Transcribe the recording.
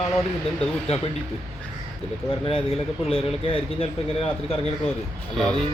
ആളോട് ഇരുന്നുണ്ട് അത് ഊറ്റാൻ വേണ്ടിയിട്ട്. ഇതിലൊക്കെ വരുന്ന ഏതെങ്കിലുമൊക്കെ പിള്ളേരുകളൊക്കെ ആയിരിക്കും ചിലപ്പോൾ ഇങ്ങനെ രാത്രി കറങ്ങി നടക്കുന്നവർ. അല്ലാതെ ഈ